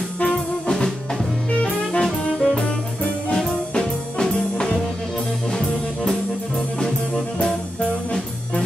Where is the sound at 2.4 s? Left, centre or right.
Left.